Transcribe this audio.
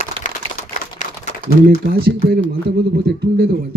మనం మేము కాశీకి పోయినాం, అంతకుముందు పోతే ఎట్లుండేదో.